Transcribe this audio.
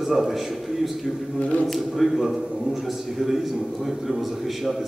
Сказати, що Київський укріплений район – це приклад мужності і героїзму, того, як треба захищати.